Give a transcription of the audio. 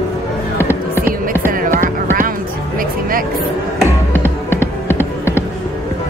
I see you mixing it around. Mixy mix.